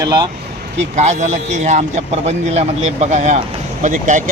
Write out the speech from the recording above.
की काय झालं की ह्या आमच्या परभणी जिल्ह्यामधले बघा, ह्या म्हणजे काय काय.